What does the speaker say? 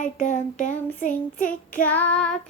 เติมเต็มสิ่งที่ขาด